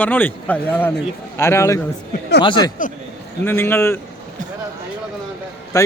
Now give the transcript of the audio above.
പറഞ്ഞോളി. ആരാള് മാഷേ? ഇന്ന് നിങ്ങൾ.